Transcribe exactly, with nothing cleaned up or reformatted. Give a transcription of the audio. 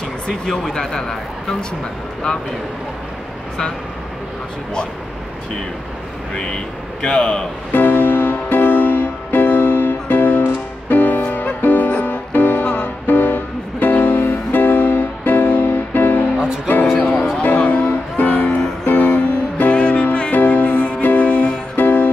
请 C T O 为大家带来钢琴版的《Love You》。三，老师， One, two, three, go。啊，主歌我先好不好？